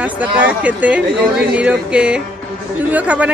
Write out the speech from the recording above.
নাস্তাটা খেতে নৌরি নীরবকে, তুমিও খাবা?